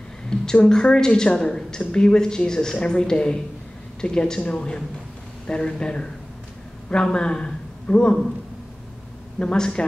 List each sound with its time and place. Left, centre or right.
0.3 s a woman's voice: centre
9.4 s speech: centre